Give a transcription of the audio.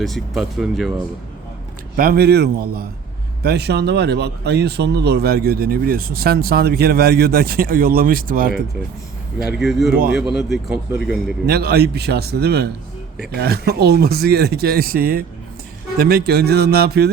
Klasik patron cevabı. Ben veriyorum vallahi. Ben şu anda var ya bak, ayın sonuna doğru vergi ödeniyor biliyorsun. Sen sana da bir kere vergi öderken yollamıştım artık. Evet. Vergi ödüyorum diye bana dekontları gönderiyor. Ne ayıp bir şey aslında, değil mi? Yani olması gereken şeyi. Demek ki önceden ne yapıyordu?